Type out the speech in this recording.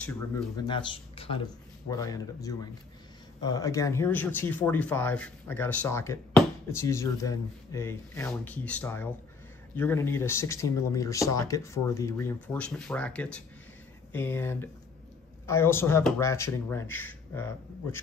To remove, and that's kind of what I ended up doing. Again, here's your T45. I got a socket. It's easier than a Allen key style. You're going to need a 16 millimeter socket for the reinforcement bracket. And I also have a ratcheting wrench, which